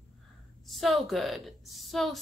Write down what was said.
So good. So,